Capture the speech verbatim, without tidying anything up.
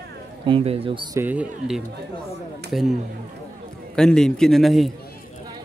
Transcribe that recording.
Hong ve zo se lim pen kan lim kin na hi.